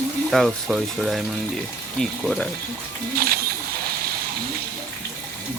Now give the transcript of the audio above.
তাও 600 ডায়মন্ড দিয়ে কি করার।